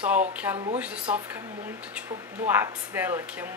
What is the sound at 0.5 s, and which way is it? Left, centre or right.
Speech, right.